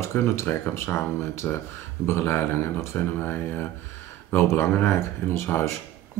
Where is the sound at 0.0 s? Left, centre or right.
Left.